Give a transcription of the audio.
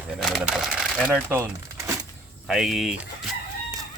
Yan, ano lang to. Enertone. High.